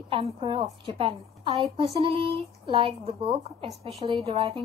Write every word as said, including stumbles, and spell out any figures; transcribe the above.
Emperor of Japan. I personally like the book, especially the writing.